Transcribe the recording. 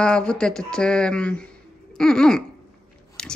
Вот этот, ну,